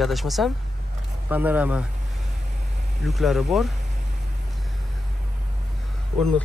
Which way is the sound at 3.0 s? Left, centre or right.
Centre.